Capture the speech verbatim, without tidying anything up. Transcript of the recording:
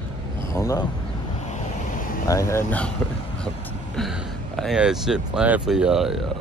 I don't know. I ain't had no, I ain't had shit planned for y'all, yo.